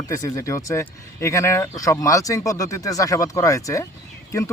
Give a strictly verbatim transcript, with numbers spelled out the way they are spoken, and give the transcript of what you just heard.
করতেছি, যেটি হচ্ছে এখানে সব মালচিং পদ্ধতিতে চাষাবাদ করা হয়েছে, কিন্তু।